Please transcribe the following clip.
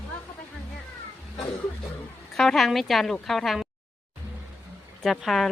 เข้าทางแม่จันลูกเข้าทาง จะพา